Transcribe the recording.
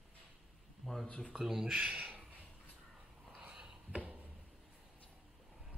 Maalesef kırılmış.